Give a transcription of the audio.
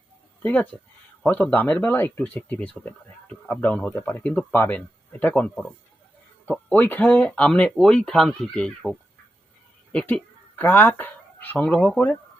ঠিক আছে? হয়তো দামের বেলা একটু সেক্রিফাইস হতে পারে, একটু আপ ডাউন হতে পারে, কিন্তু পাবেন, এটা কনফার্ম। তো ওইখানে আপনি ওইখান থেকেই হোক একটি কাক সংগ্রহ করে।